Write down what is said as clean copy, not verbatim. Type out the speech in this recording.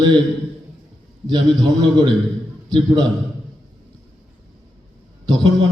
যে আমি ধর্মনগরে, ত্রিপুরা, তখন মনে